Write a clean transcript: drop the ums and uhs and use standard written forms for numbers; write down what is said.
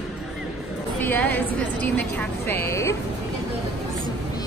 Sophia is visiting the cafe.